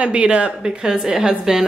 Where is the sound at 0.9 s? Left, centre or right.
Centre.